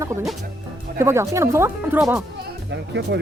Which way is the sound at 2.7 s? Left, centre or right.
Right.